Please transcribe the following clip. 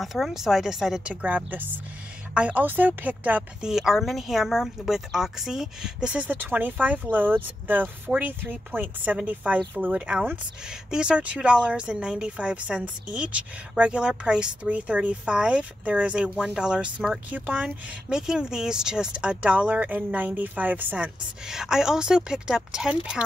Bathroom, so I decided to grab this. I also picked up the Arm & Hammer with Oxy. This is the 25 loads, the 43.75 fluid ounce. These are $2.95 each. Regular price $3.35. There is a $1 smart coupon, making these just $1.95. I also picked up 10 pounds.